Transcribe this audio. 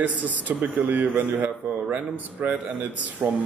This is typically when you have a random spread and it's from